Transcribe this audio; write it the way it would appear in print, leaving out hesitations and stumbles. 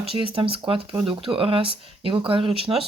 Czy jest tam skład produktu oraz jego kaloryczność.